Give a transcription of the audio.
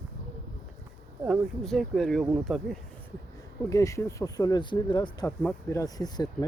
Yani bu zevk veriyor bunu tabii. Bu gençliğin sosyolojisini biraz tatmak, biraz hissetmek.